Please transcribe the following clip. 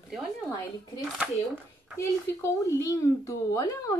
Olha lá, ele cresceu e ele ficou lindo. Olha lá o